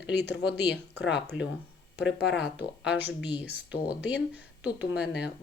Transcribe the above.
Літр води краплю препарату HB101. Тут у мене